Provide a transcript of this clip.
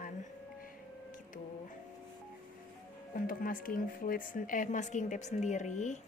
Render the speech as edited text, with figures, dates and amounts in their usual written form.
Gitu. Untuk masking tape sendiri.